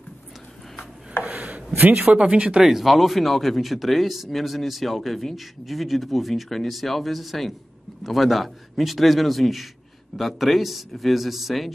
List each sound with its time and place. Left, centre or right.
1.2 s a sound: right
2.0 s speech: centre
2.6 s speech: centre